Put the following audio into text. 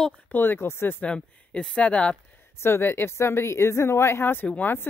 Political system is set up so that if somebody is in the White House who wants to